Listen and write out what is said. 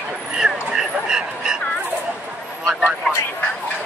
บอยบอยบอย